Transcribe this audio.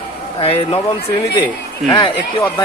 এই নবম শ্রেণীতে, হ্যাঁ, একটি অধ্যায়।